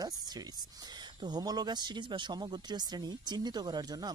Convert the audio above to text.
Series. তো homologous series বা সমগোত্রীয় শ্রেণী চিহ্নিত করার জন্য